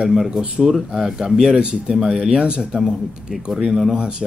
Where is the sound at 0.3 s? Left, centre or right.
Centre.